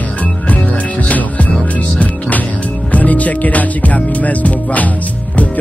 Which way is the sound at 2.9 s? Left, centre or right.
Left.